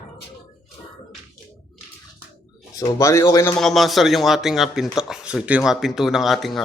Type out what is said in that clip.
So, bali okay na mga master yung ating pinto. So, ito yung pinto ng ating